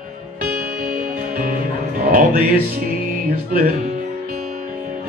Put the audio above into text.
All they see is glitter.